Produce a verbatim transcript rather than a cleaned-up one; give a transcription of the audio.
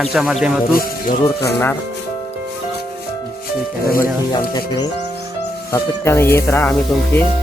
आमच्या माध्यमातून. जरूर जरूर करणार. ठीक आहे, धन्यवाद. दरवर्षी आमच्याकडे सातत्याने येत राहा, आम्ही तुमचे.